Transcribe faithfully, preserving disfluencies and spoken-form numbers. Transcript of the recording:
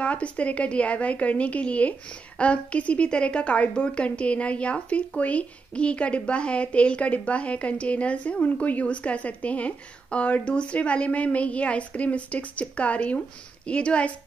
आप इस तरह का D I Y करने के लिए आ, किसी भी तरह का कार्डबोर्ड कंटेनर या फिर कोई घी का डिब्बा है, तेल का डिब्बा है, कंटेनर्स हैं, उनको यूज़ कर सकते हैं। और दूसरे वाले में मैं ये ice cream sticks चिपका रही हूँ। ये जो आइस